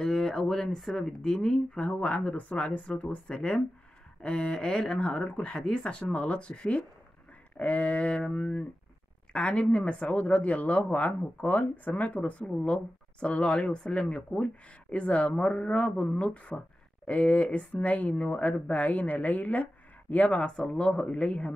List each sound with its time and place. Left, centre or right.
0.0 s speech: centre
0.7 s speech: centre
1.2 s speech: centre
1.8 s speech: left
5.6 s speech: centre
5.9 s speech: left
7.5 s speech: left
20.3 s speech: left